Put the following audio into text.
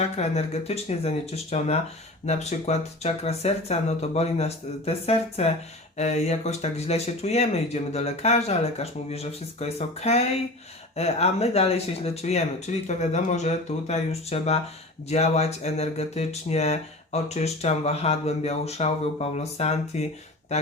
Czakra energetycznie zanieczyszczona, na przykład czakra serca, no to boli nas te serce, jakoś tak źle się czujemy, idziemy do lekarza, lekarz mówi, że wszystko jest ok, a my dalej się źle czujemy, czyli to wiadomo, że tutaj już trzeba działać energetycznie, oczyszczam wahadłem, białą szałwią Paulo Santi.